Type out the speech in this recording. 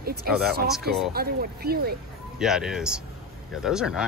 It's as Oh, that one's cool. soft as the other one. Feel it. Yeah, it is. Yeah, those are nice.